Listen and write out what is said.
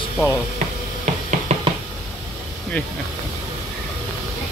Pol.